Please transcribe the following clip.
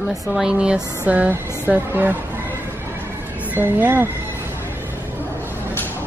Miscellaneous stuff here. So yeah.